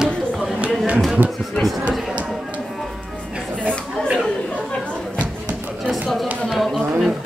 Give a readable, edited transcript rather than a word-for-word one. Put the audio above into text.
Just hold on and I'll come in.